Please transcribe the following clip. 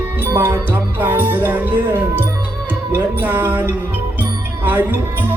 มาทำการแสดงเรื่อง เหมือนงาน อายุ